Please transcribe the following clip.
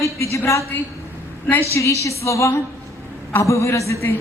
Підібрати найщиріші слова, аби виразити.